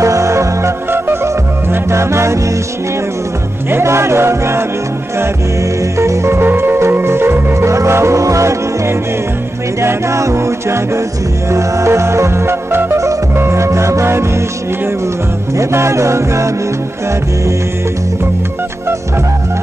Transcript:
Natamani shinebuha, ebalonga mimkade. Baba uwa ninenea, wenda na udja ndo ndzia. Natamani shinebuha, ebalonga mimkade.